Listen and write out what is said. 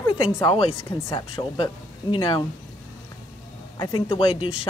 Everything's always conceptual, but, you know, I think the way Duchamp